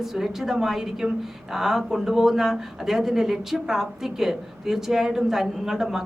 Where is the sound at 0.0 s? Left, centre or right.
Centre.